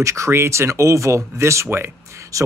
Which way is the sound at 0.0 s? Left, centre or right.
Right.